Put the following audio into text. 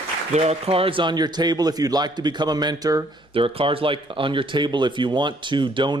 There are cards on your table if you'd like to become a mentor. There are cards on your table if you want to donate.